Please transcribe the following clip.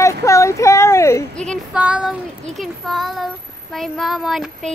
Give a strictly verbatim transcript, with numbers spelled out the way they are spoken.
Chloe Perry. You can follow you can follow my mom on Facebook.